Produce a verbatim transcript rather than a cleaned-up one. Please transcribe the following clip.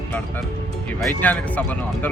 మాట్లాడతారు. ఈ వైజ్ఞానిక సభను అందరూ.